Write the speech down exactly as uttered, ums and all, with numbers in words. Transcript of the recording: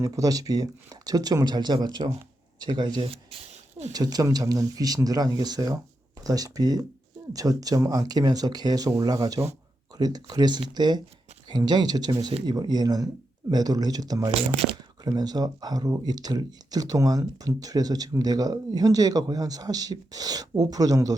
보다시피 저점을 잘 잡았죠. 제가 이제 저점 잡는 귀신들 아니겠어요? 보다시피 저점 안 깨면서 계속 올라가죠. 그랬, 그랬을 때 굉장히 저점에서 이번 얘는 매도를 해줬단 말이에요. 그러면서 하루, 이틀, 이틀 동안 분출해서 지금 내가 현재가 거의 한 사십오 퍼센트 정도.